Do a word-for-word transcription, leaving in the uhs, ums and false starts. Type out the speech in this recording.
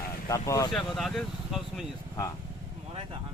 তারপর পরিষ্কার কথা, আগে সবসময় এসতো। হ্যাঁ।